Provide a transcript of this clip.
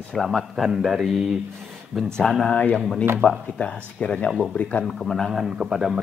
Selamatkan dari bencana yang menimpa kita. Sekiranya Allah berikan kemenangan kepada mereka.